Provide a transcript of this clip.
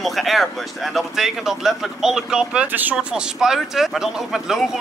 Helemaal geairbrushed. En dat betekent dat letterlijk alle kappen, het is een soort van spuiten, maar dan ook met logo's.